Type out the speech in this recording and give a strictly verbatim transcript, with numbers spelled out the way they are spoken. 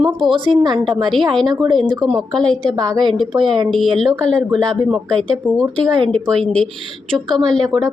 పోసిందంట మరి, అయినా కూడా ఎందుకో మొక్కలు అయితే బాగా ఎండిపోయాయండి. ఎల్లో కలర్ గులాబీ మొక్క అయితే పూర్తిగా ఎండిపోయింది. చుక్క మల్లె కూడా.